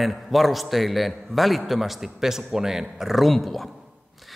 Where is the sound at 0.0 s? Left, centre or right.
Centre.